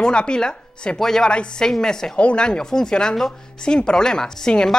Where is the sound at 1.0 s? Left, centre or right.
Centre.